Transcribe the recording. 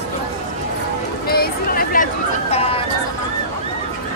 Mais si j'enlève la doudoune, bah.